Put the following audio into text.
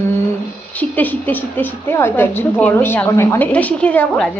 শিখতে শিখতে শিখতে শিখতে হয়তো একদিন বড় অনেকটা শিখে যাব।